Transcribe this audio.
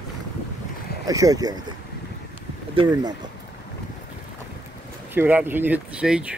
I showed you everything. I do remember. See what happens when you hit this age?